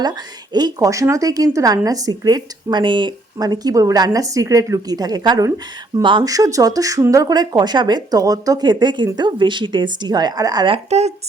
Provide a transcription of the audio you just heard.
এই কষানোতেই কিন্তু রান্নার সিক্রেট, মানে মানে কি বলবো, রান্নার সিক্রেট লুকিয়ে থাকে। কারণ মাংস যত সুন্দর করে কষাবে তত খেতে কিন্তু বেশি টেস্টি হয়। আর আর একটা